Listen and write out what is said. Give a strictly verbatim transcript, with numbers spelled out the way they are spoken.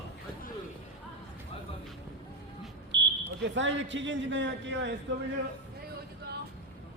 오케이, 사이드 kick-in 진행할게요. SW.